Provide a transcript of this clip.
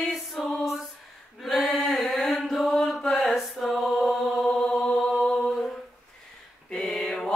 Iisus, blândul păstor. Pe